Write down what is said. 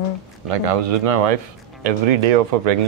Like I was with my wife every day of her pregnancy.